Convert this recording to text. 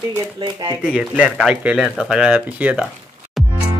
किती घेतलंय काय? किती घेतल्या, काय केल्या, त्या सगळ्या पिशी येतात.